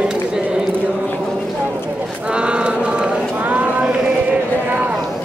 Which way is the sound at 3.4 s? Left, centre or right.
Right.